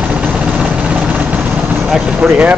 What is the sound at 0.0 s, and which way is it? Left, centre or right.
Vehicle, centre.